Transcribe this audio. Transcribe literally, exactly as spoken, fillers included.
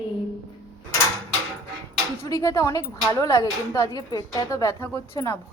খিচুড়ি খেতে অনেক ভালো লাগে, কিন্তু আজকে পেটটা এত ব্যথা করছে না।